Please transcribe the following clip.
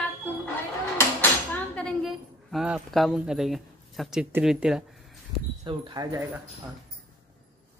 तुम बैठो, काम करेंगे। हाँ, आप काम करेंगे, सब चित्र वित्र सब उठाया जाएगा। और।